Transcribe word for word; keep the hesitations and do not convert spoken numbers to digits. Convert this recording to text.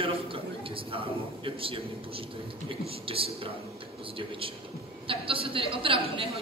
Rovka, jak je známo, je příjemný požitek, jak už v deset ráno, tak pozdě večer. Tak to se tedy opravdu nehodí.